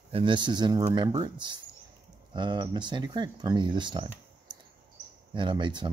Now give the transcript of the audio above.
And this is in remembrance of Miss Sandy Craig for me this time. And I made some.